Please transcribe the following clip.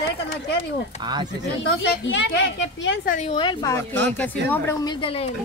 Que no sé qué, digo. Ah, sí, sí. Entonces, ¿qué piensa? Digo él, va, que si un hombre humilde le